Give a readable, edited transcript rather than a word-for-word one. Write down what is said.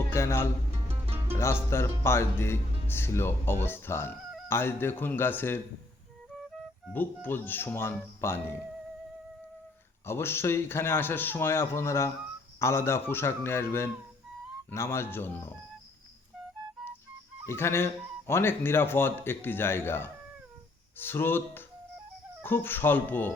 Canal রাস্তার পাশ দিয়ে ছিল অবস্থান। আজ দেখুন গাছের বুক সমান পানি। অবশ্যই এখানে আসার সময় আপনারা আলাদা পোশাক নিয়ে আসবেন নামার জন্য। এখানে অনেক নিরাপদ একটি জায়গা, স্রোত খুব স্বল্প।